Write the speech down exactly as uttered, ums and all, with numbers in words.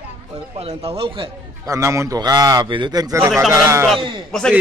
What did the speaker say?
Para então, é o quê? Tá andando muito rápido, tem que ser Você está mandando muito devagar. rápido. Você que